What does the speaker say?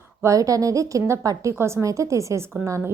White అనేది కింద పట్టీ కోసం అయితే తీసేసుకున్నాను.